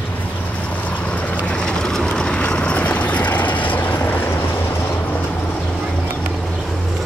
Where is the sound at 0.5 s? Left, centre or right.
Left.